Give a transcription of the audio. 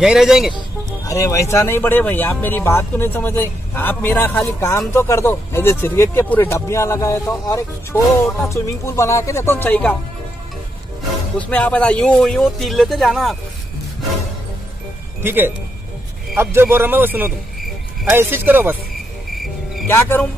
यहीं रह जाएंगे। अरे वैसा नहीं बड़े भाई, आप मेरी बात को नहीं समझ रहे। आप मेरा खाली काम तो कर दो। ऐसे सिगरेट के पूरे डब्बियां लगाए तो और एक छोटा स्विमिंग पूल बना के देता हूँ चाय का, उसमें आप ऐसा यूं यूं तीर लेते जाना। ठीक है, अब जो बोल रहा हूँ मैं वो सुनो तुम, ऐसे करो बस। क्या करूं?